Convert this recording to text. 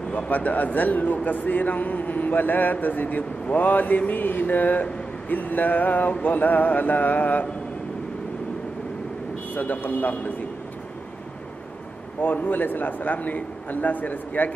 वक़द अज़ल्लु कसीरन वला तज़िदिज़ ज़ालिमीन इल्ला ज़लाला। सदक़ल्लाहुल अज़ीम। और नूह अलैहिस्सलाम ने अल्लाह से अर्ज़ किया।